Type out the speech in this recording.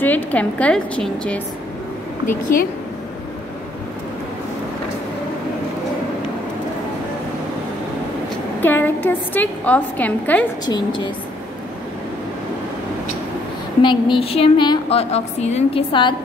Chemical changes. देखिए, characteristic of chemical changes, magnesium है और ऑक्सीजन के साथ।